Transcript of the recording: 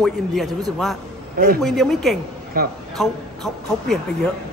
วยอินเดียจะรู้สึกว่าเอ้ยมวยอินเดียไม่เก่ง ครับ เขาเปลี่ยนไปเยอะ